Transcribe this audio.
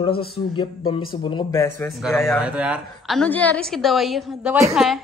थोड़ा सा सूख गया, मम्मी से बोलूंगा भैंस वैस गया यार। तो यार। अनुज यार इसकी दवाई खाए।